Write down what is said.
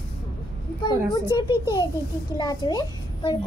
पर मुझे भी दे दी थी क्लास में, पर।